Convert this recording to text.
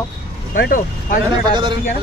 बैठो, 5 मिनट, ठीक है ना?